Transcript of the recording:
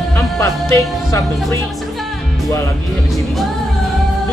4 take, 1 free, 2 lagi habis ini.